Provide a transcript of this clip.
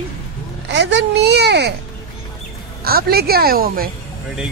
ऐसा नहीं है, आप लेके आए हो हमें।